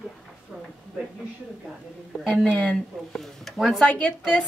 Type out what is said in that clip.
And then once I get this